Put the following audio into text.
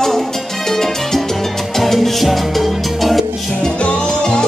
Aïcha, Aïcha.